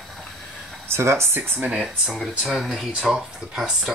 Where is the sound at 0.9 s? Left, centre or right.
Right.